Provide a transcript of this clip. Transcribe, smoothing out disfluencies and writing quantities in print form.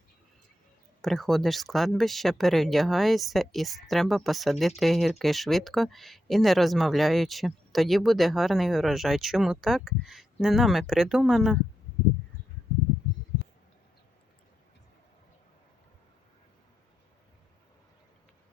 Приходиш з кладбища, перевдягаєшся і треба посадити огірки швидко і не розмовляючи. Тоді буде гарний урожай. Чому так? Не нами придумано.